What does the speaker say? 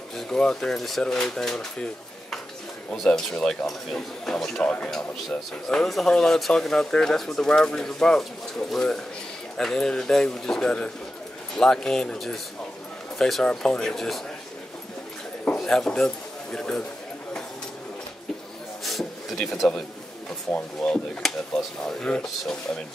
Just go out there and just settle everything on the field. What was the atmosphere like on the field? How much talking, how much that sort of thing? There's a whole lot of talking out there. That's what the rivalry is about. But at the end of the day, we just got to lock in and just face our opponent and just have a W, get a W. The defense definitely performed well. They had less than 100 yards. So, I mean,